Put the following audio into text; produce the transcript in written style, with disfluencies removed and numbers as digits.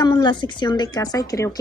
La sección de casa y creo que